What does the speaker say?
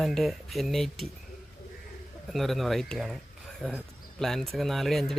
എന്റെ NIT എന്ന് പറയുന്ന വെറൈറ്റിയാണ്. പ്ലാന്റ്സൊക്കെ 4 അടി 5 അടി.